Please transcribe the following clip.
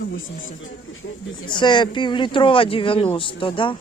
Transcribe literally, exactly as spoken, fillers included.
вісімдесят. Це півлітрова дев'яносто, да?